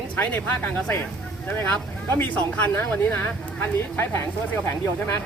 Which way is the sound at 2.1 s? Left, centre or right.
Left.